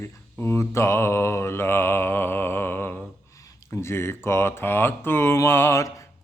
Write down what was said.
উতলা। যে কথা তোমার।